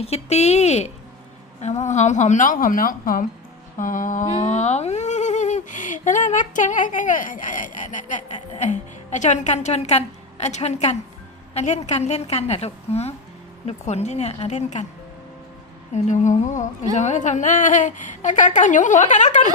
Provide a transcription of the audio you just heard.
คิตตี้ เอามาหอมหอมน้องหอมน้องหอมหอม น่ารักจัง ชนกันชนกันชนกัน เล่นกันเล่นกันนะลูก ดูขนที่เนี่ยเล่นกัน ดูดูดูทำหน้าให้กันหยุมหัวกันแล้วกัน